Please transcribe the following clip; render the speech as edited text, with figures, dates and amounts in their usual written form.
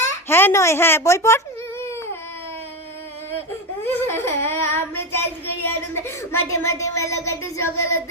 হ্যাঁ নয়, হ্যাঁ, বই পড়। আমরা চাষ করি আনন্দ, মাঠে মাঠে বেলা কাটে সকাল।